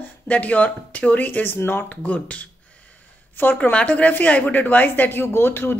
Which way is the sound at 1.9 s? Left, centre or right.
Left.